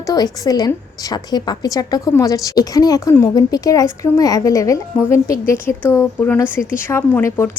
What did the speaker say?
তো এক্সেলেন্ট, সাথে পাপড়ি চাটটা খুব মজার ছিল। এখানে এখন মোভেনপিকের আইসক্রিমও অ্যাভেলেবেল। মোভেনপিক দেখে তো পুরোনো স্মৃতি সব মনে পড়ছে।